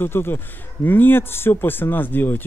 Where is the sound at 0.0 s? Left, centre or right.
Left.